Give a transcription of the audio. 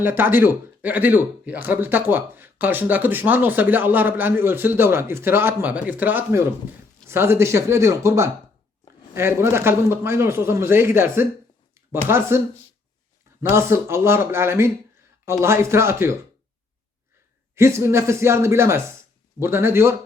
La ta'dilu, i'dilu, akrabil takva. Karşındaki düşman olsa bile Allah Rabbil Alemin ölçülü davran. İftira atma. Ben iftira atmıyorum. Sadece deşifre ediyorum kurban. Eğer buna da kalbin mutmain olursa o zaman müzeye gidersin. Bakarsın nasıl Allah Rabbil Alemin Allah'a iftira atıyor. Hiçbir nefis yarını bilemez. Burada ne diyor?